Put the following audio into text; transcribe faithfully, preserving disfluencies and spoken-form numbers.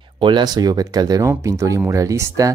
Hola, soy Obed Calderón, pintor y muralista.